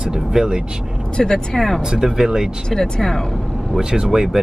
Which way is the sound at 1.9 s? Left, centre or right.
Centre.